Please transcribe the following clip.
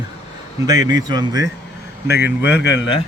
இன்றைக்கு நியூஸ் வந்து இன்றைக்கு வேர்கனில்.